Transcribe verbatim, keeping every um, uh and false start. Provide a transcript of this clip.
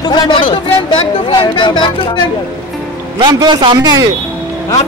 Back to front, back to front, ma'am, back to front. Ma'am थोड़ा सामने आइए।